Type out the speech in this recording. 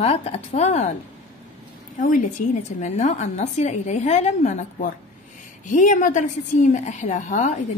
كأطفال، أو التي نتمنى أن نصل إليها لما نكبر. هي مدرستي ما أحلاها. إذا.